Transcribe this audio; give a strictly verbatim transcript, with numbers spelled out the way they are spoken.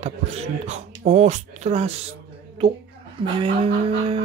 Por ciento. ¡Ostras! Tú.